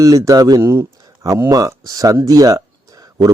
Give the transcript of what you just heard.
ஜெயலலிதாவின் அம்மா சந்தியா ஒரு